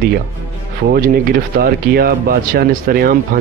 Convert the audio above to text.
दिया। फौज ने गिरफ्तार किया, बादशाह ने सरेआम।